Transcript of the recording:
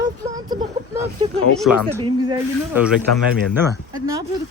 Kaufland'a bakıp ne yapacaklar? Kaufland. Benim güzelliğime bak. Reklam vermeyelim değil mi? Hadi ne yapıyorduk?